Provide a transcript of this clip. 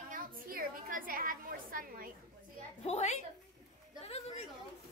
Else here because it had more sunlight. What? That doesn't make